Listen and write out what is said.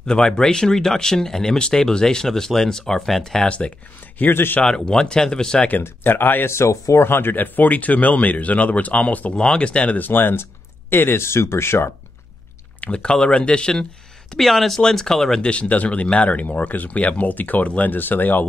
The vibration reduction and image stabilization of this lens are fantastic. Here's a shot at 1/10 of a second at ISO 400 at 42 millimeters. In other words, almost the longest end of this lens. It is super sharp. The color rendition, to be honest, lens color rendition doesn't really matter anymore because we have multi-coated lenses, so they all